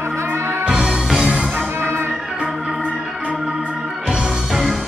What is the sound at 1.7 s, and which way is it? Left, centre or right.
Music, right.